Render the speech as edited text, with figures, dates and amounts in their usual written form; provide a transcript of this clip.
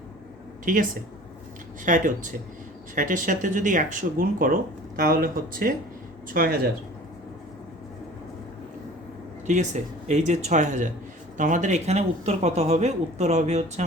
ঠিক আছে, 60 হচ্ছে, 60-এর সাথে যদি 100 গুণ করো তাহলে হচ্ছে 6000। ঠিক আছে, এই যে 6000। তো আমাদের এখানে উত্তর কত হবে? উত্তর হবে হচ্ছে।